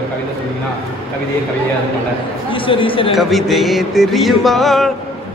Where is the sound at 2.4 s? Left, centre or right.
Centre.